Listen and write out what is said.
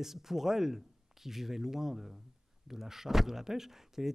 Pour elle, qui vivait loin de la chasse, de la pêche, quel